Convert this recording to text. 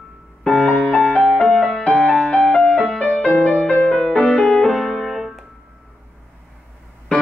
(no speech)